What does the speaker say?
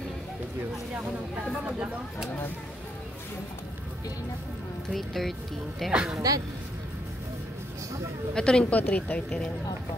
Thank you. 330. Terno. Ito rin po, 330 rin. Opo.